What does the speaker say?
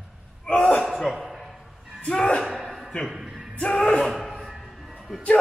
Let's go. 2, 1. Good.